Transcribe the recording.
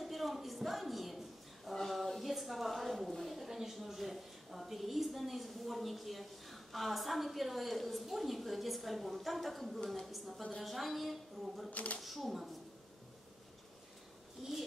Первом издании детского альбома, это, конечно, уже переизданные сборники, а самый первый сборник детского альбома, там так и было написано «Подражание Роберту Шуману». И